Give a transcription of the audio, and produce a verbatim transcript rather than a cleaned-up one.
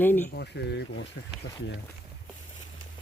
Bon, c'est gros, c'est pas.